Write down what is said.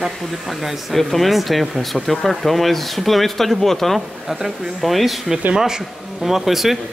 Pra poder pagar isso aí. Eu também não tenho, pô. Só tenho o cartão, mas o suplemento tá de boa, tá não? Tá tranquilo. Então é isso, meter marcha. Vamos lá conhecer?